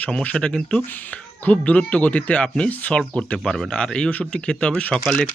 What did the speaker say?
সমস্যাটা কিন্তু খুব দ্রুত গতিতে আপনি সলভ করতে পারবেন। আর এই ওষুধটি খেতে হবে সকালে।